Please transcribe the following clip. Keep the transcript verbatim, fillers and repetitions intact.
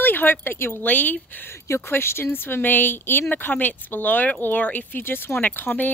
Really hope that you'll leave your questions for me in the comments below, or if you just want to comment.